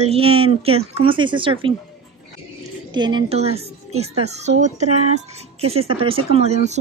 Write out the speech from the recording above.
Alguien, ¿cómo se dice surfing? Tienen todas estas otras, que se esta parece como de un